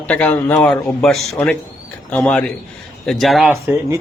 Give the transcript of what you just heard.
টাকা নেওয়ার অভ্যাস অনেক আমার যারা আছে।